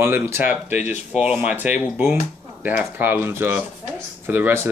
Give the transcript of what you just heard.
One little tap, they just fall on my table, boom. They have problems for the rest of